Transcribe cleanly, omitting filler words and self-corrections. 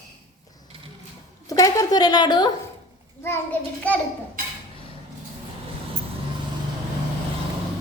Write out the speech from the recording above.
तू काय करतो रे लाडू? भांगडी करतो.